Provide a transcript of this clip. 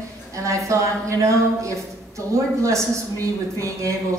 And I thought, you know, if the Lord blesses me with being able